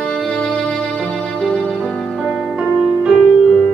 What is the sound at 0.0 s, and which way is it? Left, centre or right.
Music, centre.